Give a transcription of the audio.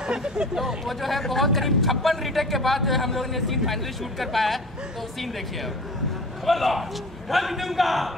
तो वो जो है बहुत करीब 56 रिटेक के बाद जो है हम लोगों ने scene finally shoot कर पाया है। तो सीन देखिए अब। खबरदार, रंग दूंगा।